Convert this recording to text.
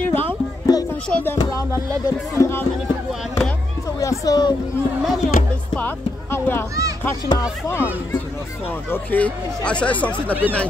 Round, you can show them round and let them see how many people are here. So we are so many on this path and we are catching our fun. Fun. Okay. I said something that.